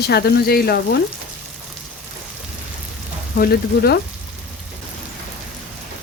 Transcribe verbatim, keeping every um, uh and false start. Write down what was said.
স্বাদ অনুযায়ী লবণ, হলুদ গুঁড়ো।